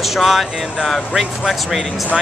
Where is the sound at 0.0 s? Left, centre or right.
Centre.